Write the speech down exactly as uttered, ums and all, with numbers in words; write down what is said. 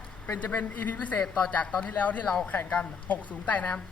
เป็นจะเป็น อี พี พิเศษต่อจากตอนที่แล้วที่เราแข่งกัน หก สูงใต้น้ำ